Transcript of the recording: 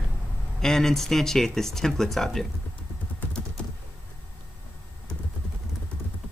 And instantiate this templates object.